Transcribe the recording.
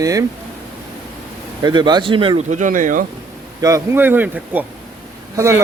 애들 마시멜로 도전해요. 야, 홍사희 선생님 데리고 와. 사달라.